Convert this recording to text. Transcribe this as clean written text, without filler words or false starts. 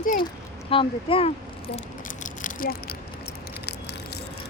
थांब देते. हां, या.